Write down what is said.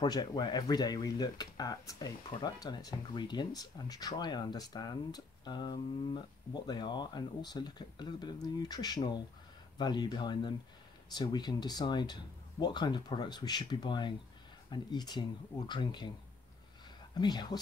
Project where every day we look at a product and its ingredients and try and understand what they are, and also look at a little bit of the nutritional value behind them so we can decide what kind of products we should be buying and eating or drinking. Amelia, what's